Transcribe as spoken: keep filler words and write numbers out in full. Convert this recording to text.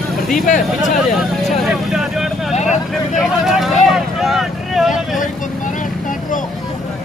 प्रदीप है पीछे आ जा, पीछे आ जा।